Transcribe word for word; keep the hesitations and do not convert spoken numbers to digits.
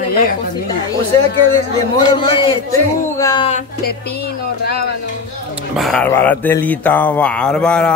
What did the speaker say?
O sea que de, demora más que lechuga, pepino, rábano. Bárbara, telita, bárbara.